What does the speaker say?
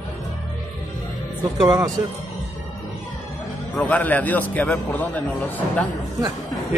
Entonces, ¿qué van a hacer? Rogarle a Dios que a ver por dónde nos los dan.